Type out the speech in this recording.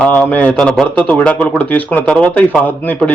ఆమె తన భర్తతో విడాకులు కూడా తీసుకున్న తర్వాత ఈ ఫహద్ని పెళ్లి